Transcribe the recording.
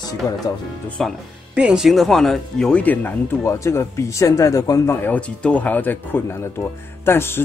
奇怪的造型就算了。变形的话呢，有一点难度啊，这个比现在的官方 L 级都还要再困难得多。但实。